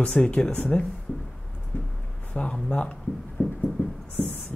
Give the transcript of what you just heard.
女性形ですね。Pharmacie。